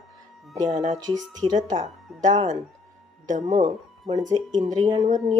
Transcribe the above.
ज्ञानाची स्थिरता, दान, दम म्हणजे इंद्रियांवर.